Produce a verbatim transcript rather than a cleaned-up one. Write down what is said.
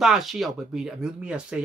သားရှစ်ယောက်ပဲပေးတယ်အမျိုးသမီးကဆယ်။